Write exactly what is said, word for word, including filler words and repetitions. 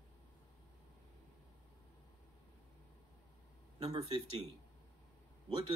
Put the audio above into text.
Number fifteen. What does